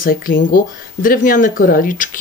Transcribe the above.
Cyklingu, drewniane koraliczki.